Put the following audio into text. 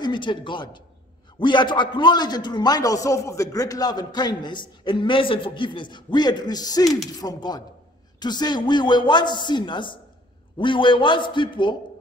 Imitate God. We are to acknowledge and to remind ourselves of the great love and kindness and mercy and forgiveness we had received from God. To say we were once sinners, we were once people.